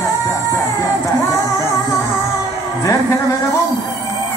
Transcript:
Ձեռքերը վերևում։